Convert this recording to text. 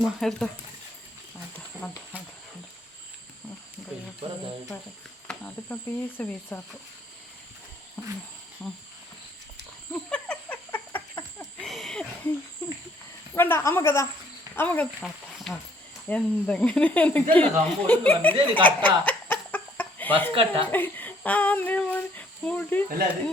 എടുത്തോ. അത് അത് അത് അത് അതിപ്പോൾ പീസ് പീസാക്കും. വേണ്ട, അമ്മക്കതാ അമ്മക്കതാ. എന്തെങ്ങനെ? ഇതെന്താ സംഭവം? ഇതൊന്ന് പറഞ്ഞ് ഇതേത് കട്ട? ബസ് കട്ട. ആ, നീ മോനെ, മുടി. അല്ല, ഇത്.